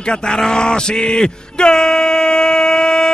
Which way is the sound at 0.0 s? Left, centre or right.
Left.